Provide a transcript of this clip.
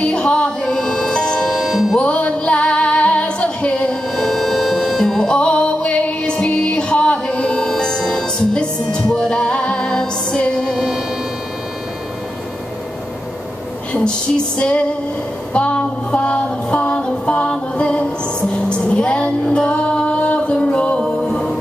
Heartaches and what lies ahead. There will always be heartaches, so listen to what I've said. And she said, follow, follow, follow, follow this to the end of the road.